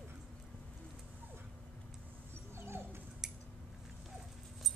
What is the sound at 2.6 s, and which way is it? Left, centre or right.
Dog, right.